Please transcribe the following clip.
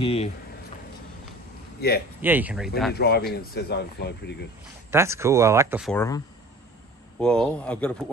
Here. Yeah. Yeah, you can read that. When you're driving, it says overflow pretty good. That's cool. I like the four of them. Well, I've got to put